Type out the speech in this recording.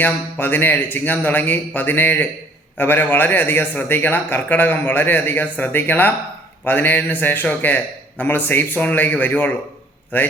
17, ചിങ്ങം തുടങ്ങി 17 വരെ വളരെയധികം ശ്രദ്ധിക്കണം. കർക്കടകം വളരെയധികം ശ്രദ്ധിക്കണം. 17-ന് ശേഷമൊക്കെ നമ്മൾ സേഫ് സോണിലേക്ക് വരുവുള്ളൂ. അതായത്.